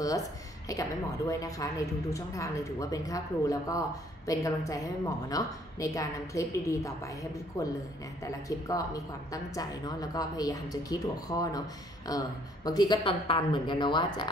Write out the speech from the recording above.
Verse ให้กับแม่หมอด้วยนะคะ ในทุกๆช่องทางเลยถือว่าเป็นค่าครูแล้วก็เป็นกำลังใจให้แม่หมอเนาะในการนำคลิปดีๆต่อไปให้ทุกคนเลยนะแต่ละคลิปก็มีความตั้งใจเนาะแล้วก็พยายามจะคิดหัวข้อเนาะ บางทีก็ตันๆเหมือนกันนะว่าจะ